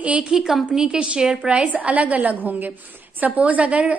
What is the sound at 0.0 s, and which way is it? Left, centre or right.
Speech, right.